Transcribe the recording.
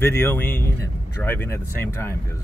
Videoing and driving at the same time because